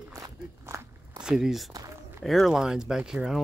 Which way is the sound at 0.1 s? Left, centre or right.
Centre.